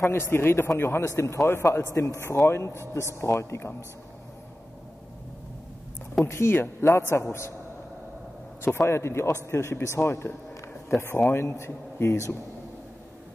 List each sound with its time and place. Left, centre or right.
0.0 s a man's voice: left
2.3 s a man's voice: left
6.2 s a man's voice: left
8.6 s a man's voice: left